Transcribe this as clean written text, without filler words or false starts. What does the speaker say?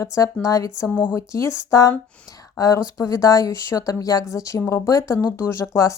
Рецепт навіть самого тіста. Розповідаю, що там, як, за чим робити. Ну, дуже класно.